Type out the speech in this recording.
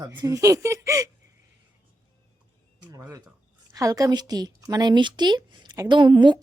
ভালোই তো। হালকা মিষ্টি, মানে মিষ্টি একদম মুখ।